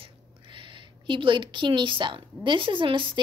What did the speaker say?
He played king e7. This is a mistake.